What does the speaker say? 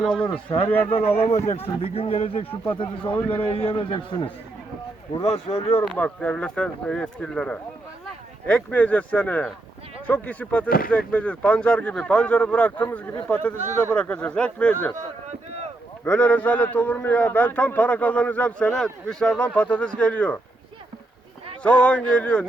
Alırız. Her yerden alamayacaksın. Bir gün gelecek şu patatesi 10 liraya yiyemeyeceksiniz. Buradan söylüyorum bak devlete ve yetkililere. Ekmeyeceğiz seneye. Çok kişi patates ekmeyeceğiz. Pancar gibi. Pancarı bıraktığımız gibi patatesi de bırakacağız. Ekmeyeceğiz. Böyle rezalet olur mu ya? Ben tam para kazanacağım sene, dışarıdan patates geliyor. Soğan geliyor.